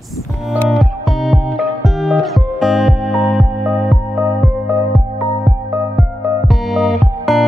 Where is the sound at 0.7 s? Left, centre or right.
Centre.